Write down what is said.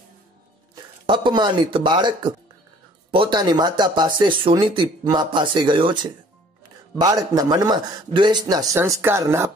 અપમાનિત બાળક પોતાની માતા પાસે, સુનીતિ પાસે ગયો છે. બાળકના મનમાં દ્વેષના સંસ્કારના.